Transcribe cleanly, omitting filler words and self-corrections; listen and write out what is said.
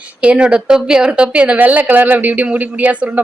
என்னோட தொப்பி, அவர் தொப்பி அந்த வெள்ளை கலரில் அப்படி இப்படி முடி முடியாக சுருண்ட.